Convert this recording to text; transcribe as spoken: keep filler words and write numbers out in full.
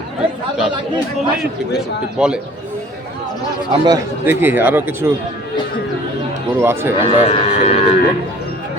বাষট্টি তেষট্টি বলে। আমরা দেখি আরো কিছু গরু আছে, আমরা সেগুলো দেখবো।